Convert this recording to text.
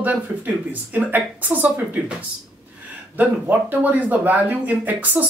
Than 50 rupees, in excess of 50 rupees, then whatever is the value in excess